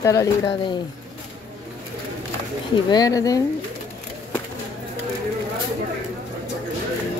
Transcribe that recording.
Está la libra de ají verde.